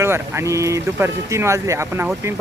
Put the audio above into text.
मंगळवार आणि दुपारचे 3 वाजले. आपण आहोत.